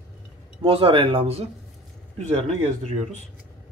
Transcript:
Mozzarella'mızı üzerine gezdiriyoruz.